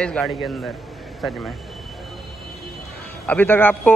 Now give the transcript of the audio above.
इस गाड़ी के अंदर, सच में। अभी तक आपको।